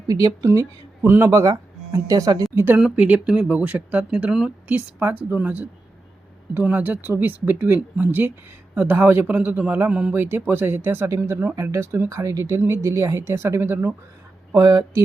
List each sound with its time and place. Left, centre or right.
0.1 s speech: right
2.7 s speech: centre
4.9 s speech: right